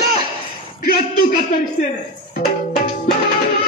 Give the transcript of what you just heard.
ಕತ್ತು ಕತ್ತರಿಸ್ತೇನೆ.